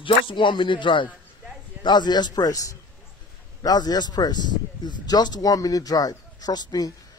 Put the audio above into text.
Just 1 minute drive. That's the express. That's the express. It's just 1 minute drive. Trust me.